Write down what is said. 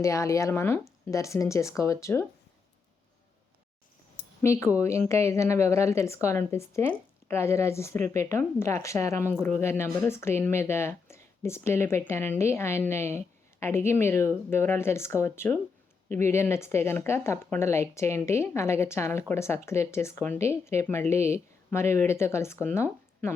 ఆలయాలు మనం దర్శనం చేసుకోవచ్చు. మీకు ఇంకా ఏదైనా వివరాలు తెలుసుకోవాలనిపిస్తే రాజరాజేశ్వరిపీఠం ద్రాక్షారామం గురువు గారి నెంబరు స్క్రీన్ మీద డిస్ప్లేలో పెట్టానండి. ఆయన్ని అడిగి మీరు వివరాలు తెలుసుకోవచ్చు. ఈ వీడియో నచ్చితే కనుక తప్పకుండా లైక్ చేయండి. అలాగే ఛానల్ కూడా సబ్స్క్రైబ్ చేసుకోండి. రేపు మళ్ళీ మరో వీడియోతో కలుసుకుందాం.